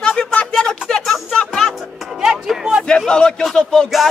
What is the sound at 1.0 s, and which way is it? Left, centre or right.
Music, centre.